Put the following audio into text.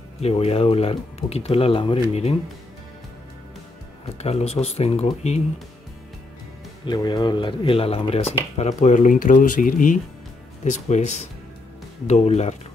Le voy a doblar un poquito el alambre, miren. Acá lo sostengo y le voy a doblar el alambre así para poderlo introducir y después doblarlo.